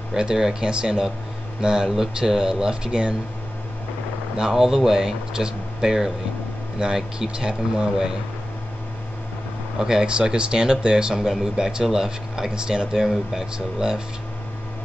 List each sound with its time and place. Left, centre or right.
0.1 s speech: centre
4.5 s speech: centre
9.8 s speech: centre
12.9 s speech: centre